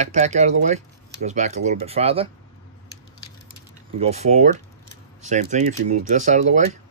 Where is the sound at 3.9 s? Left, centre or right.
Centre.